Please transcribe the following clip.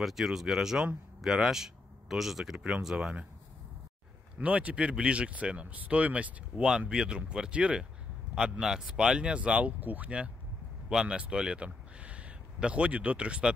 Квартиру с гаражом, гараж тоже закреплен за вами. Ну а теперь ближе к ценам. Стоимость one bedroom квартиры, одна спальня, зал, кухня, ванная с туалетом, доходит до 300.